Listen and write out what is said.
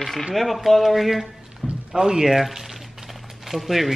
Do we have a plug over here? Oh yeah. Hopefully it